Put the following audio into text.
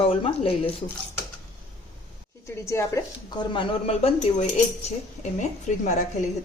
બાઉલમાં લઈ લેશું. ખીચડી જે આપણે ઘરમાં નોર્મલ બનતી હોય એ જ છે, એ મેં ફ્રીજમાં રાખેલી હતી.